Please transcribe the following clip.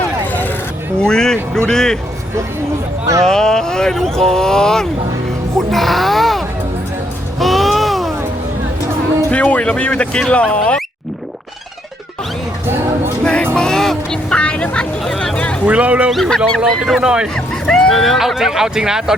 อุ้ยดูดิ เฮ้ยทุกคน คุณนา เออ พี่อุ๋ยแล้วพี่อุ๋ยจะกินเหรอ แรงมาก กินตายแล้วป่ะกินตอนเนี้ย อุ้ยเร็วเร็วพี่อุ๋ยลองลองไปดูหน่อย เอาจริงเอาจริงนะตอน